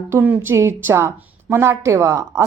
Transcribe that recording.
तुमची इच्छा मनात ठेवा.